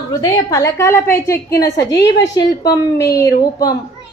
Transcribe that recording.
హృదయ ఫలకాలపై చెక్కిన సజీవ శిల్పం మీ రూపం.